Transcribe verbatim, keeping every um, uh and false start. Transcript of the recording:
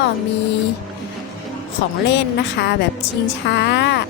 มี ของเล่นนะคะแบบชิงช้า